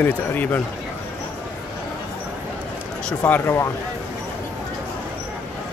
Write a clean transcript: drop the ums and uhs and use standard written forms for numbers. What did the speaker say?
تقريبا. شوف على الروعة.